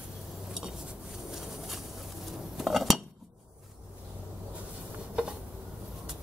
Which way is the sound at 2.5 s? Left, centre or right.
Centre.